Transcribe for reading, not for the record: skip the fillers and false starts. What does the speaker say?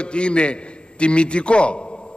Ότι είναι τιμητικό.